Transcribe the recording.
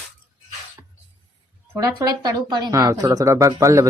થોડા થોડા જ પાડવું પડે ને. હા, થોડા થોડા ભાગ પાડ લે.